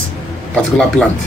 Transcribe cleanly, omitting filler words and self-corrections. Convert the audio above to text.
Particular plant.